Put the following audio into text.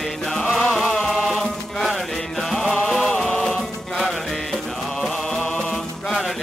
Oh, Carolina, oh, Carolina, oh, Carolina.